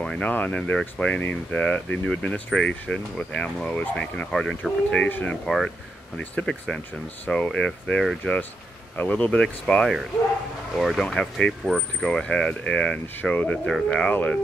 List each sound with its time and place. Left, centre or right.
0.0 s a sound: centre
0.3 s speech: centre
13.7 s speech: centre